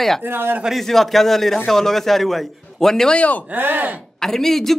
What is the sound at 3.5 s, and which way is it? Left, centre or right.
Speech, right.